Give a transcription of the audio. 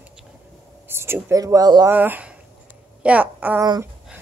Stupid. Well, yeah.